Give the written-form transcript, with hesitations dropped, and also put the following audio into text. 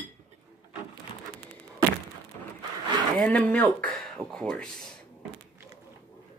And the milk, of course.